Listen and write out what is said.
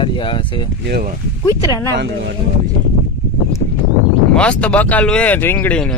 આ છે. કૂતરા ના. મસ્ત બકાલું હે રીંગણી ને.